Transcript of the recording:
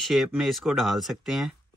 Shape में इसको ढाल सकते हैं।